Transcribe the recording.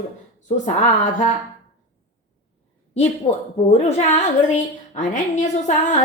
സുസാധ ഈ പുരുഷാകൃതി അനന്യ.